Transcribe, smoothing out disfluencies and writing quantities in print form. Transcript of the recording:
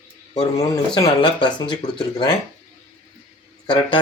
ஒரு 3 நிமிஷம் நல்லா பிசைஞ்சு கொடுத்துருக்குறேன். கரெக்டாக.